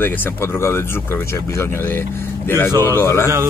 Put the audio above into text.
Te che sei un po' drogato del zucchero, che c'è bisogno della Coca-Cola.